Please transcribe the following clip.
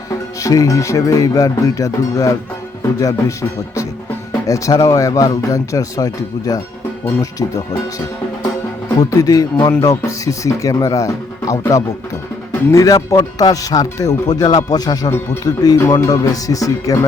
সেই হিসেবে এবার দুইটা দুর্গার পূজা বেশি হচ্ছে। এছাড়াও এবার উজানচর 6টি পূজা অনুষ্ঠিত হচ্ছে। প্রতিটি মণ্ডপ সিসি ক্যামেরায় আওতাভুক্ত। নিরাপত্তার স্বার্থে উপজেলা প্রশাসন প্রতিটি মণ্ডপে সিসি ক্যামেরা।